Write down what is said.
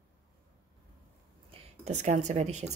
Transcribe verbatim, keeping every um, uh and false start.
Das Ganze werde ich jetzt